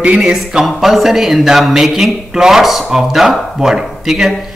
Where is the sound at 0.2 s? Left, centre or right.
Centre.